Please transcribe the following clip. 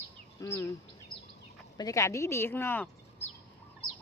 บรรยากาศดีๆข้างนอก